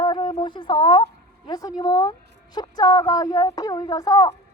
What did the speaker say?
모시서 예수님은 십자가에 피 흘려서.